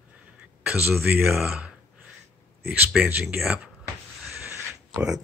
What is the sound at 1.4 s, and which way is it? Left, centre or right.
Speech, centre.